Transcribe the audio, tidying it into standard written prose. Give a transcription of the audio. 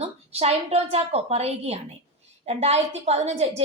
ഷൈൻ ടോം ചാക്കോ പറയുകയാണ്. 2015.